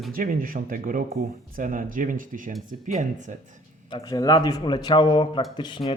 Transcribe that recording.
Z 90 roku, cena 9500. Także lat już uleciało praktycznie.